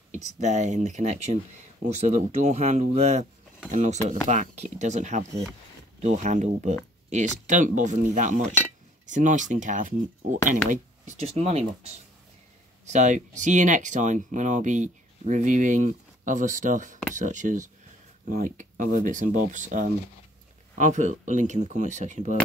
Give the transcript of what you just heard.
It's there in the connection. Also a little door handle there, and also at the back it doesn't have the door handle, but it don't bother me that much. It's a nice thing to have. Or anyway, it's just a money box. So see you next time when I'll be reviewing other stuff such as like other bits and bobs. I'll put a link in the comment section below.